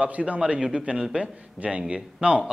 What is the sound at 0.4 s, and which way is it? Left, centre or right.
A man's voice, centre.